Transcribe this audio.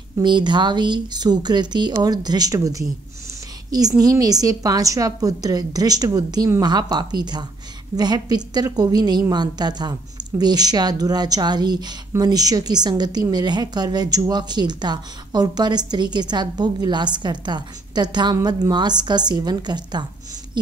मेधावी, सुकृति और धृष्टबुद्धि। इन्हीं में से पांचवा पुत्र धृष्टबुद्धि महापापी था। वह पितर को भी नहीं मानता था। वेश्या, दुराचारी मनुष्यों की संगति में रहकर वह जुआ खेलता और पर स्त्री के साथ भोग विलास करता तथा मदमांस का सेवन करता।